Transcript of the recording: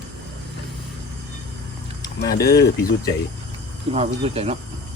มาเด้อพี่สุดใจ ที่มาเพื่อใจเนาะ